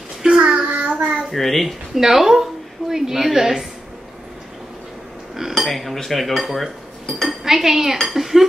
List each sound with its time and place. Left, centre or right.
0.2 s child singing: centre
0.6 s child singing: right
1.3 s a child's voice: centre
2.0 s a woman's voice: centre
5.6 s a child's voice: centre
7.4 s dishes: centre